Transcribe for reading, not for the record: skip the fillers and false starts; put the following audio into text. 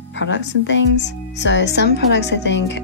products and things. So some products I think